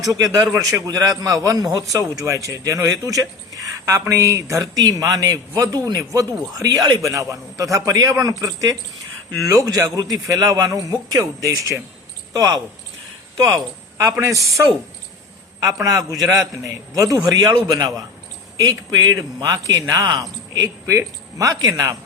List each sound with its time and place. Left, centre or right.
0.0 s a man's voice: right
15.6 s a man's voice: right